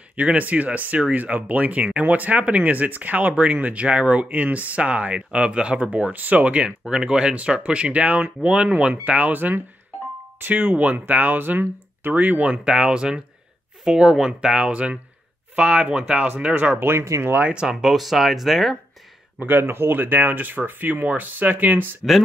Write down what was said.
You're gonna see a series of blinking. And what's happening is it's calibrating the gyro inside of the hoverboard. So again, we're gonna go ahead and start pushing down. 1, 1,000, 2, 1,000, 3, 1,000, 4, 1,000, 5, 1,000. There's our blinking lights on both sides there. I'm gonna go ahead and hold it down just for a few more seconds. Then